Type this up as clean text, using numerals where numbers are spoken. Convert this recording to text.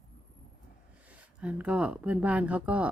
อันก็เพื่อนบ้านเขาก็